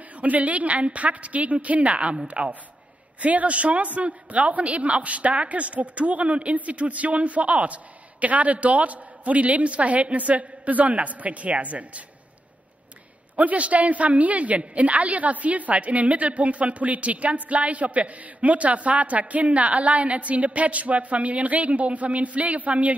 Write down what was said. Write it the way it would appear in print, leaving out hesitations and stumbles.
Und wir legen einen Pakt gegen Kinderarmut auf. Faire Chancen brauchen eben auch starke Strukturen und Institutionen vor Ort, gerade dort, wo die Lebensverhältnisse besonders prekär sind. Und wir stellen Familien in all ihrer Vielfalt in den Mittelpunkt von Politik, ganz gleich, ob wir Mutter, Vater, Kinder, Alleinerziehende, Patchwork-Familien, Regenbogenfamilien, Pflegefamilien.